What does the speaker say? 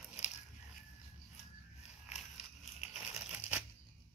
(no speech)